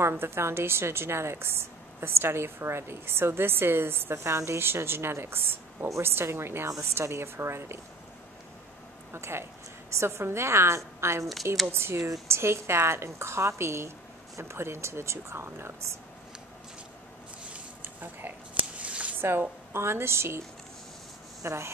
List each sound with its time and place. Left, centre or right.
0.1 s a woman's voice: right
4.3 s a woman's voice: right
4.6 s a woman's voice: right
9.1 s a woman's voice: right
18.0 s a sound: right
19.7 s a woman's voice: right